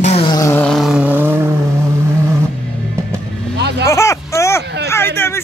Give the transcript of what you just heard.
Oho, oho, ay demiş.